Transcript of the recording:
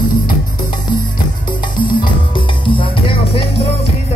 Santiago Centro, sí.